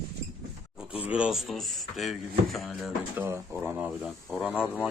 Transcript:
31 Ağustos dev gibi bir tane levrek daha Orhan abiden. Orhan abi.